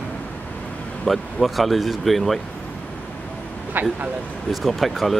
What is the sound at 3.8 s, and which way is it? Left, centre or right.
Speech, right.